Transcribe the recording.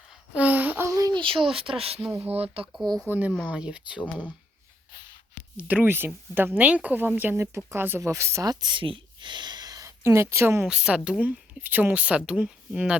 Але нічого страшного такого немає в цьому. Друзі, давненько вам я не показував сад свій. І в цьому саду на